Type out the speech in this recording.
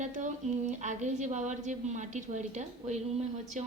তো আগে যে বাবার যে মাটির বাড়িটা, ওই রুমে হচ্ছে।